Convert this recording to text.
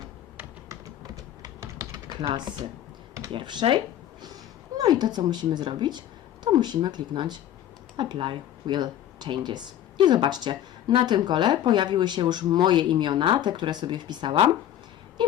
Klasy pierwszej. No i to, co musimy zrobić, to musimy kliknąć Apply Will Changes. I zobaczcie, na tym kole pojawiły się już moje imiona, te, które sobie wpisałam. I